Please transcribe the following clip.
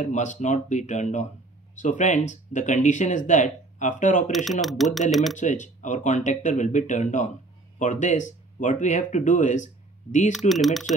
Must not be turned on. So friends, the condition is that after operation of both the limit switch, our contactor will be turned on. For this, what we have to do is these two limit switch.